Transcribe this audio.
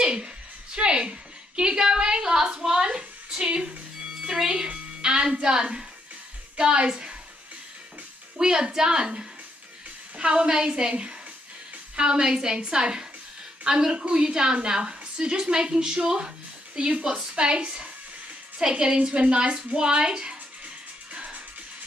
2, 3. Keep going. Last 1, 2, 3, and done. Guys, we are done. How amazing. How amazing. So I'm going to cool you down now. So just making sure that you've got space. Take it into a nice wide.